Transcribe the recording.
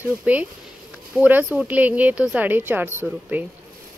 रुपये। पूरा सूट लेंगे तो 450 रुपये।